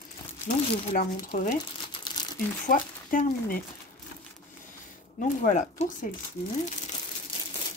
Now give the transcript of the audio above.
Donc je vous la montrerai une fois terminée. Donc voilà pour celle-ci.